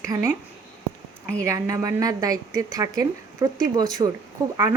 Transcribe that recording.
এই রান্নাবান্নার দায়িত্বে থাকেন প্রতি বছর খুব।